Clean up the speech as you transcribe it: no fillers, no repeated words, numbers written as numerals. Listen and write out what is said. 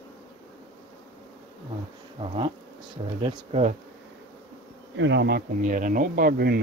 Așa, să vedeți că rama cum e, nu o bag în